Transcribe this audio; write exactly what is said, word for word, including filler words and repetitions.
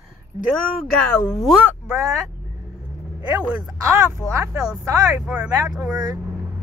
Dude got whooped, bruh. It was awful. I felt sorry for him afterwards.